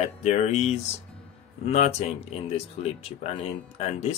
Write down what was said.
There is nothing in this flip chip, and this